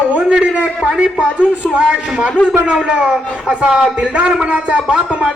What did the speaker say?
ओंजळीने पाणी पाजून सुभाष माणूस बनवलं, असा दिलदार मनाचा बाप माझा.